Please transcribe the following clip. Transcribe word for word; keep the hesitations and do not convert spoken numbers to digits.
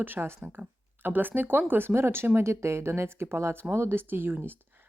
Учасника. Обласний конкурс «Мир очима дітей», Донецький палац молодості «Юність».